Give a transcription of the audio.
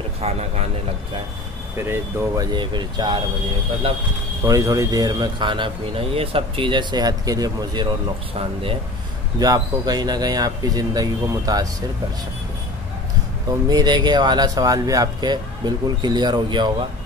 फिर खाना खाने लगता है, फिर 2 बजे, फिर 4 बजे, मतलब थोड़ी थोड़ी देर में खाना पीना, ये सब चीज़ें सेहत के लिए मुज़िर और नुकसानदेह है, जो आपको कहीं ना कहीं आपकी ज़िंदगी को मुतास्सिर कर सकती है। तो उम्मीद है कि ये वाला सवाल भी आपके बिल्कुल क्लियर हो गया होगा।